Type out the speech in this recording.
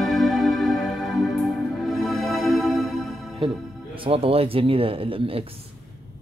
حلو، اصواته وايد جميلة ال MX.